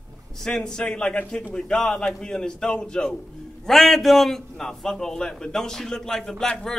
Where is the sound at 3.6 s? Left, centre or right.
Centre.